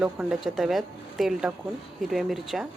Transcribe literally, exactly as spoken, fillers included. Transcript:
लोखंडाच्या तव्यात तेल टाकून हिरव्या मिरच्या.